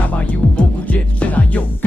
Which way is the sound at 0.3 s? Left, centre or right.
Left.